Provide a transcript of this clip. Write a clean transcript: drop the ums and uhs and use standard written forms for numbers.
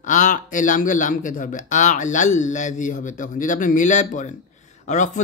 এই লামকে লামকে ধরবে, আ লাল্লাযী হবে তখন, যদি আপনি মিলায় পড়েন। আর ওয়াকফ।